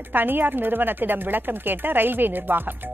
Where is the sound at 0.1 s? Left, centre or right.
Right.